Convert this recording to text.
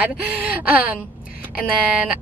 And then